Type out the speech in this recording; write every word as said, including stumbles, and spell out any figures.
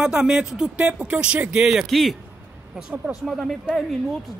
Aproximadamente do tempo que eu cheguei aqui, já são aproximadamente dez minutos.